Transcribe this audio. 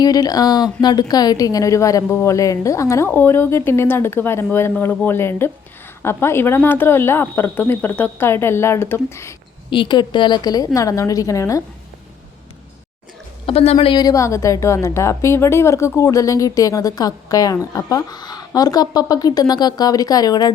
ഈ ഒരു നടുക്കായിട്ട് ഇങ്ങനെ ഒരു വരമ്പ് പോലെയുണ്ട്. അങ്ങനെ ഓരോ കെട്ടിന്റെയും നടുക്ക് വരമ്പ് വരമ്പുകൾ പോലെയുണ്ട്. അപ്പം ഇവിടെ മാത്രമല്ല, അപ്പുറത്തും ഇപ്പുറത്തൊക്കെ ആയിട്ട് എല്ലായിടത്തും ഈ കെട്ട് കലക്കൽ നടന്നുകൊണ്ടിരിക്കണതാണ്. അപ്പം നമ്മൾ ഈ ഒരു ഭാഗത്തായിട്ട് വന്നിട്ട് അപ്പോൾ ഇവിടെ ഇവർക്ക് കൂടുതലും കിട്ടിയേക്കണത് കക്കയാണ്. അപ്പം അവർക്ക് അപ്പപ്പം കിട്ടുന്ന കക്ക അവർ കരയുടെ.